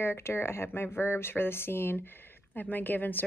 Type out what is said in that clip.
Character, I have my verbs for the scene, I have my given